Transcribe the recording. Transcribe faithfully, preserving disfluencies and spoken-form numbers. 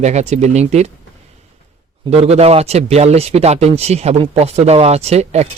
দেখাচ্ছি বিল্ডিংটির দৈর্ঘ্য দেওয়া আছে বিয়াল্লিশ ফিট আট ইঞ্চি এবং প্রস্থ দেওয়া আছে এক।